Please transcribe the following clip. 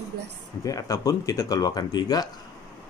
Okey, ataupun kita keluarkan 3.